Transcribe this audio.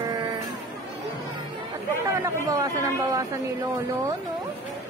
At huwag naman ako bawasan ng bawasan ni Lolo, no?